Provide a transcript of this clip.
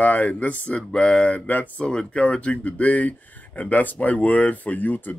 Listen, man, that's so encouraging today. And that's my word for you today.